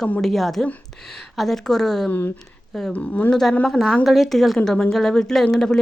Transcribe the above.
முடியாது. அதற்கு ஒரு முன்னுதாரணமாக நாங்களே திகழ்கின்றோம். எங்களை வீட்டில் எங்களோட.